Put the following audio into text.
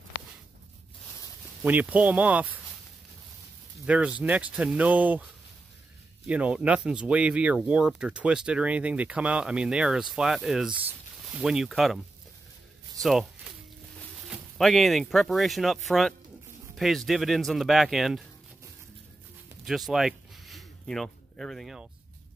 When you pull them off, there's next to no, you know, nothing's wavy or warped or twisted or anything. They come out, I mean, they are as flat as when you cut them. So, like anything, preparation up front pays dividends on the back end, just like, you know, everything else.